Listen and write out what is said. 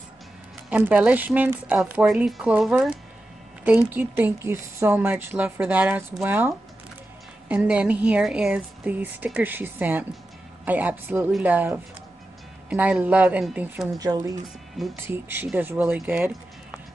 Embellishments of four-leaf clover. Thank you so much, love, for that as well. And then here is the sticker she sent. I absolutely love. And I love anything from Jolie's Boutique. She does really good.